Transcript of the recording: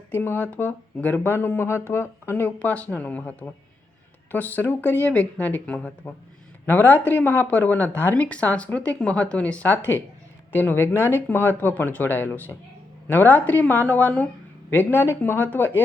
મહત્વ, ગરબાનું મહત્વ અને ઉપાસનાનું મહત્વ. તો શરૂ કરીએ વૈજ્ઞાનિક મહત્વ. નવરાત્રિ મહાપર્વના ધાર્મિક, સાંસ્કૃતિક મહત્વની સાથે તેનું વૈજ્ઞાનિક મહત્વ પણ જોડાયેલું છે. નવરાત્રિ માનવાનું વૈજ્ઞાનિક મહત્વ એ.